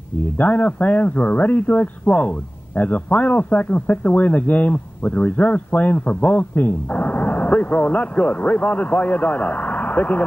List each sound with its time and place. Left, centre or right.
0.4 s speech: left